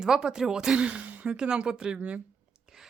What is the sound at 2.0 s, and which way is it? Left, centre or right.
Speech, right.